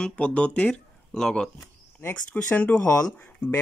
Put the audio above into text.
পদ্ধতিৰ লগত। নেক্সট কুৱেশ্যনটো হ'ল,